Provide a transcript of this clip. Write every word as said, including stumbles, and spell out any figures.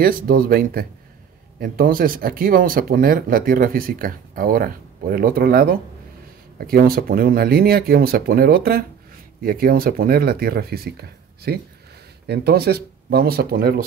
doscientos veinte. Entonces aquí vamos a poner la tierra física. Ahora, por el otro lado, aquí vamos a poner una línea, aquí vamos a poner otra y aquí vamos a poner la tierra física, ¿sí? Entonces vamos a poner los